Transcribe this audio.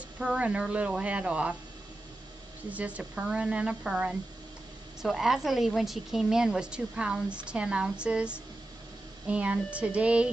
Purring her little head off. She's just a purring and a purring. So Azilee, when she came in, was 2 pounds 10 ounces, and today